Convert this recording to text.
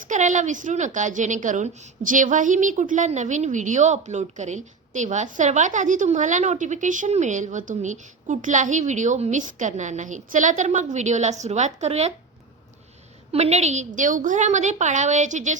करायला विसरू नका, जेणेकरून जेव्हाही मी कुठला नवीन व्हिडिओ अपलोड करेल तेव्हा सर्वात आधी तुम्हाला नोटिफिकेशन मिळेल व तुम्ही कुठलाही व्हिडिओ मिस करणार नाही. चला तर मग व्हिडिओला सुरुवात करूयात. मंडळी, देवघरामध्ये पाळावयाचे जे